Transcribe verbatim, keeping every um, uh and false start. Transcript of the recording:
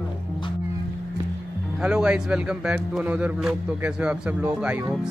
Hello guys, welcome back to another vlog. तो कैसे हो आप सब लोग? I hope.